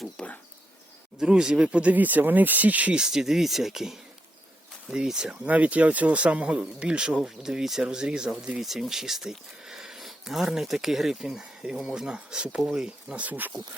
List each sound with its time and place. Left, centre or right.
0.2 s speech: centre
1.2 s speech: centre
3.0 s speech: centre
5.5 s speech: right
13.2 s speech: right